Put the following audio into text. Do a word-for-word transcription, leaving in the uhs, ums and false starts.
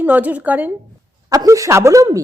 নজর কাড়েন। আপনি স্বাবলম্বী।